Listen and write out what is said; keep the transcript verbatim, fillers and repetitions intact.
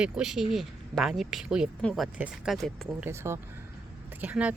꽃이 많이 피고 예쁜 것 같아요. 색깔도 예쁘고. 그래서 어떻게 하나.